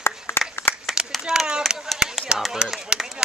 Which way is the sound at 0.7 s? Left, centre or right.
Left.